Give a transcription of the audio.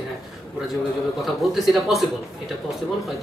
হ্যাঁ, ওরা যেভাবে যেভাবে কথা বলতেছে এটা পসিবল, এটা পসিবল হয়তো।